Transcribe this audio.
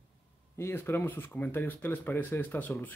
Y esperamos sus comentarios, qué les parece esta solución.